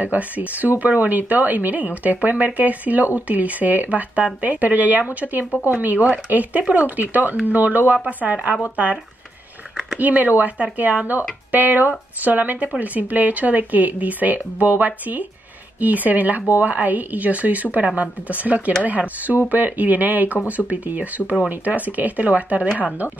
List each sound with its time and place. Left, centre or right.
0.0 s speech: right
9.9 s speech: right